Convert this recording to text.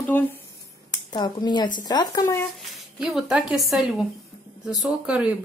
Так, у меня тетрадка моя. И вот так я солю. Засолка рыбы.